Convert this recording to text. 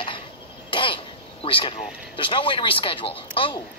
Dang. Reschedule. There's no way to reschedule. Oh.